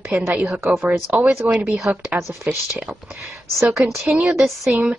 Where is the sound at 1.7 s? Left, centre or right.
Centre.